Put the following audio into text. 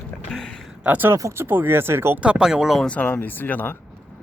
나처럼 폭죽 보기 위해서 이렇게 옥탑방에 올라온 사람이 있으려나?